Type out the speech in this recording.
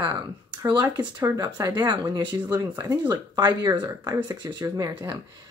Her life gets turned upside down when, you know, she's living, I think she was like 5 years or 5 or 6 years she was married to him.